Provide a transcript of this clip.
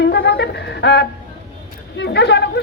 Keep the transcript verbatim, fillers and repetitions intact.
লিঙ্গ বলতে আহ, হিজড়া জনগোষ্ঠী।